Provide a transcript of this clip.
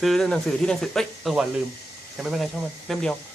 ซื้อหนังสือที่หนังสือเอ้ยเออวันลืมแต่ไม่เป็นไรช่างมันเล่มเดียว